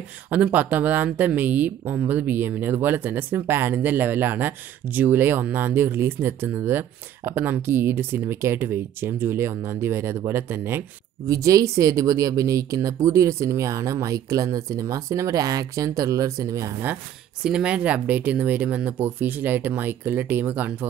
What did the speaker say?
അതും 19-ാമത്തെ May 9 PM. അതുപോലെ തന്നെ സിനിമ പാൻ ഇന്ത്യൻ ലെവലാണ് ജൂലൈ 1-ാം തീയതി റിലീസിനെത്തുന്നത്. അപ്പം നമുക്ക് ഈ ഒരു സിനിമയ്ക്കായിട്ട് വെയിറ്റ് ചെയ്യാം ജൂലൈ 1-ാം തീയതി വരെ. അതുപോലെ തന്നെ വിജയ് സേതുപതി അഭിനയിക്കുന്ന പുതിയൊരു സിനിമയാണ് മൈക്കിൾ എന്ന സിനിമ. സിനിമ ഒരു ആക്ഷൻ ത്രില്ലർ സിനിമയാണ്. സിനിമയുടെ ഒരു അപ്ഡേറ്റ് ഇന്ന് വരുമെന്ന് ഇപ്പോൾ ഒഫീഷ്യലായിട്ട് മൈക്കിളുടെ ടീം കൺഫേം.